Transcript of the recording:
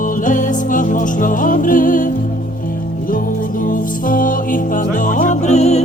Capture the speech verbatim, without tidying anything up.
Bolesław mąż chrobry, ludów swoich pan dobry.